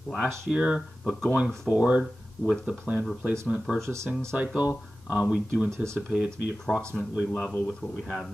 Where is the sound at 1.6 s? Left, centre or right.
Right.